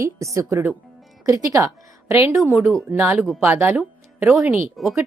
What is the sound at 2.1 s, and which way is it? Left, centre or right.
A woman's voice, right.